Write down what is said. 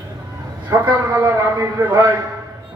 সকালবেলার আমির রে ভাই।